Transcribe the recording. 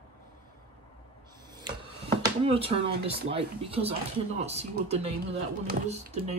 I'm gonna turn on this light because I cannot see what the name of that one is.